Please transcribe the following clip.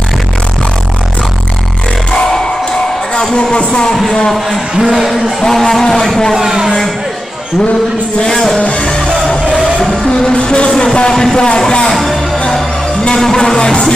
I got one more song for y'all, man. All I play for a nigga, man. Yeah. This one called Before I Die. Another real life shit.